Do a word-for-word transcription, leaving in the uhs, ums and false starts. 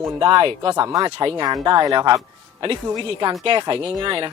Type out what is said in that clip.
มูลได้ก็สามารถใช้งานได้แล้วครับ อันนี้คือวิธีการแก้ไขง่ายๆนะ